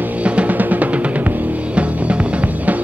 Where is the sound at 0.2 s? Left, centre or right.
Right.